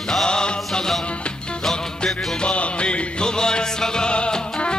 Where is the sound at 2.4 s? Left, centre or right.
Left.